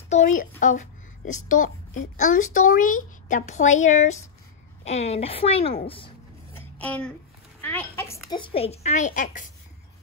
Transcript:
Story of the own story, the players, and the finals. And IX this page, IX.